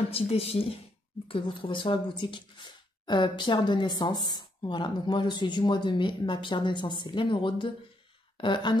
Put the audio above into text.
Un petit défi que vous trouvez sur la boutique. Pierre de naissance. Voilà, donc moi je suis du mois de mai. Ma pierre de naissance, c'est l'émeraude. Un